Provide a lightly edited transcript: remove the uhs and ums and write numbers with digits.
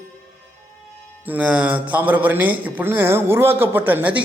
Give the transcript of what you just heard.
தாமிரபரணி இப்படின்னு உருவாக்கப்பட்ட நதி.